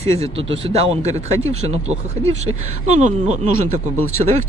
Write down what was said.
Съездит туда-сюда. Он говорит, ходивший, но плохо ходивший. Ну, нужен такой был человек.